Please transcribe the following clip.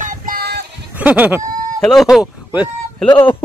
Hello. Well, hello.